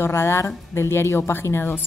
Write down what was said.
Radar del diario Página 12.